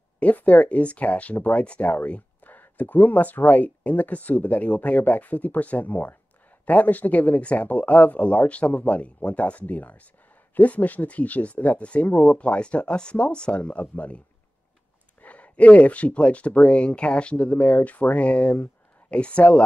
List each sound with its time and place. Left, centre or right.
0.2 s speech: left
15.2 s speech: left